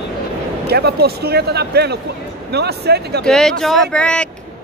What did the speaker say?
Quebra a postura e entra na perna. Não aceita, Gabriel. Good job, Breck.